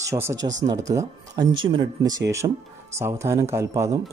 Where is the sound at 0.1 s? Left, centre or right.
Centre.